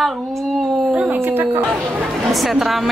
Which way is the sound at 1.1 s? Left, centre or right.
Right.